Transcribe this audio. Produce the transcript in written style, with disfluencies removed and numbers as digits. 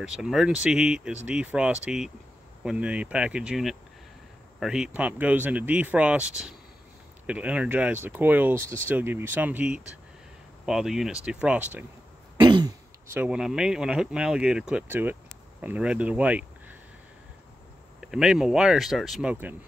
So emergency heat is defrost heat. When the package unit or heat pump goes into defrost, it'll energize the coils to still give you some heat while the unit's defrosting. So when I hooked my alligator clip to it from the red to the white, it made my wire start smoking.